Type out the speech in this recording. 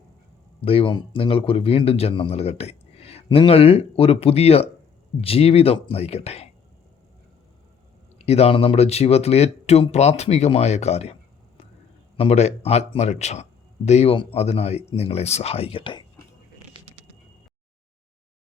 ദൈവം നിങ്ങൾക്കൊരു വീണ്ടും ജന്മം നൽകട്ടെ. നിങ്ങൾ ഒരു പുതിയ ജീവിതം നയിക്കട്ടെ. ഇതാണ് നമ്മുടെ ജീവിതത്തിലെ ഏറ്റവും പ്രാഥമികമായ കാര്യം, നമ്മുടെ ആത്മരക്ഷ. ദൈവം അതിനായി നിങ്ങളെ സഹായിക്കട്ടെ.